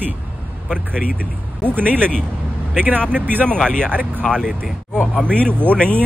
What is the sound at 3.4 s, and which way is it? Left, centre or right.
Speech, centre.